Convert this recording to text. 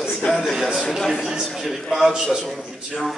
Il y a ceux qui rient, ceux qui rient pas, de toute façon on vous tient.